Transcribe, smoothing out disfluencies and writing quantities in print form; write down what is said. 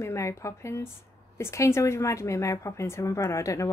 Me Mary Poppins. This cane's always reminded me of Mary Poppins, her umbrella. I don't know why.